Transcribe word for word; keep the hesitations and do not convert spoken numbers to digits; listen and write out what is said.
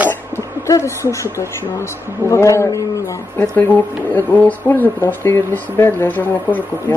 Вот это сушит очень остро. По крайней мере, меня. Это не, не использую, потому что ее для себя, для жирной кожи купила.